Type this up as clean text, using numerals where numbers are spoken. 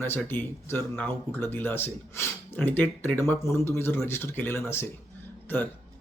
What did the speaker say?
करण्यासाठी जर नाव कुठलं दिलं असेल आणि ते ट्रेडमार्क म्हणून तुम्ही जर रजिस्टर केलेलं नसेल तर.